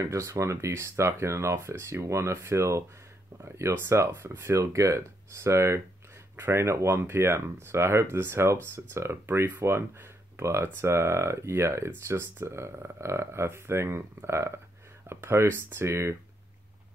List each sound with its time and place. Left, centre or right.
0.0 s speech: right